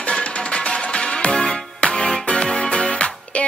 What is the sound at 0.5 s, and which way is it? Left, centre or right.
Music, centre.